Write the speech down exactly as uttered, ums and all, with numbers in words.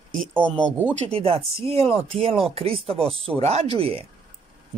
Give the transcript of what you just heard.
I omogućiti da cijelo tijelo Kristovo surađuje.